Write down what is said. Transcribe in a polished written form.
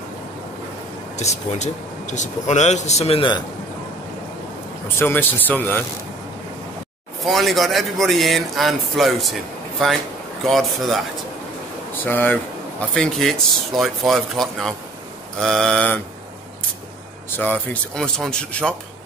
Disappointed. Disappointed. Oh no, there's some in there. I'm still missing some though. Finally got everybody in and floating. Thank God for that. So I think it's like 5 o'clock now. So I think it's almost time to shut the shop.